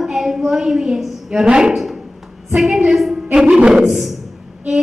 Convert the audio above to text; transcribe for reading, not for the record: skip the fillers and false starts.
L O U S. You're right. Second is evidence.